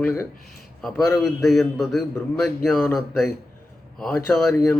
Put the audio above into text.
உங்களுக்கு? அபரவித்தை என்பது பிரம்ம ஞானத்தை ஆச்சாரியன்.